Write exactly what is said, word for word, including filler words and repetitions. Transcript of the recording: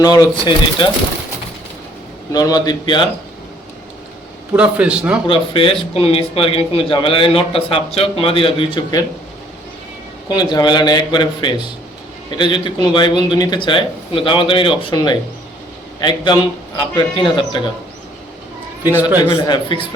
নর হচ্ছে যেটা নর্মাদি পেয়ার। পুরা ফ্রেশ না? পুরো ফ্রেশ, কোনো মিস মার্কিং, কোনো ঝামেলা নেই। নটটা সাপ চোখ, মাদিরা দুই চোখের, কোনো ঝামেলা নেই, একবারে ফ্রেশ। এটা যদি কোনো ভাই বন্ধু নিতে চায়, কোনো দামাদামির অপশন নাই, একদম আপনার তিন হাজার টাকা। তিন হাজার টাকা হলে, হ্যাঁ, ফিক্সড।